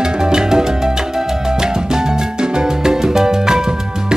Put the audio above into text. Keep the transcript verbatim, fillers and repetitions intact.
(no speech)